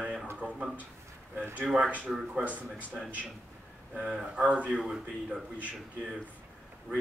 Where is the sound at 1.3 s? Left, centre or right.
Right.